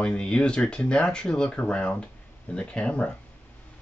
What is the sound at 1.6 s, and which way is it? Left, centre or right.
Speech, left.